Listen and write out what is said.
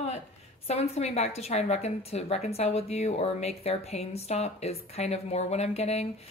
Someone's coming back to try and reconcile with you or make their pain stop is kind of more what I'm getting.